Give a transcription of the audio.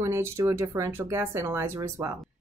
and H2O differential gas analyzer as well.